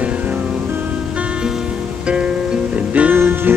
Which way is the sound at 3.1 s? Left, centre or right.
Right.